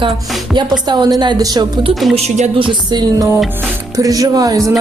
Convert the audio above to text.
Я поставила не найдешеву плиту, тому що я дуже сильно переживаю за.